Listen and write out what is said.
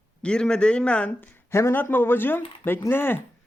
Girme Eymen. Hemen atma babacığım. Bekle.